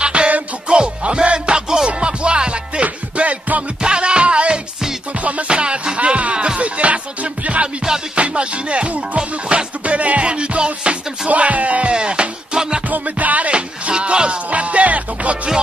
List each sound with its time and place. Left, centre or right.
0.0 s music: right
3.8 s music: right
6.3 s music: right
6.6 s music: right
7.6 s music: centre
8.2 s music: right
11.2 s music: right
11.9 s music: right
12.9 s music: right
13.5 s music: right